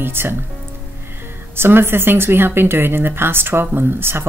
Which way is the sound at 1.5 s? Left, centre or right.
Right.